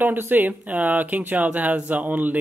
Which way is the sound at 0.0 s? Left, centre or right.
Right.